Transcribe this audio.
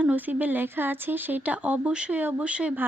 নসিবে লেখা আছে সেটা অবশ্যই অবশ্যই।